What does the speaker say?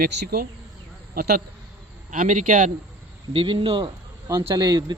Mexico, অর্থাৎ আমেরিকার বিভিন্ন অঞ্চলে এই উদ্ভিদ।